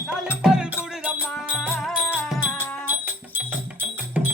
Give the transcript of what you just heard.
நாலு பொருள் கூடுதம்மா.